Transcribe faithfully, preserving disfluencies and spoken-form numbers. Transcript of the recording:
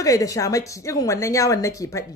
Da shamaki, irin wannan yawon nake faɗi.